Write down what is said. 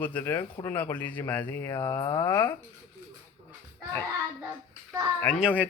친구들은 코로나 걸리지 마세요. 안녕해.